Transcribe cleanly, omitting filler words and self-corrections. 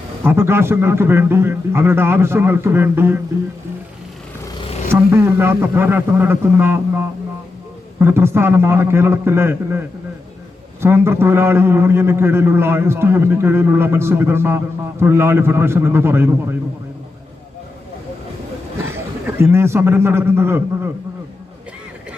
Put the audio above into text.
അവകാശങ്ങൾക്ക് വേണ്ടി, അവരുടെ ആവശ്യങ്ങൾക്ക് വേണ്ടി സന്ധിയില്ലാത്ത പോരാട്ടം നടത്തുന്ന ഒരു പ്രസ്ഥാനമാണ് കേരളത്തിലെ സ്വതന്ത്ര തൊഴിലാളി യൂണിയന് കീഴിലുള്ള, എസ്ടിയുവിന് കീഴിലുള്ള മത്സ്യവിതരണ തൊഴിലാളി ഫെഡറേഷൻ എന്ന് പറയുന്നു. ഇന്ന് ഈ സമരം നടത്തുന്നത്.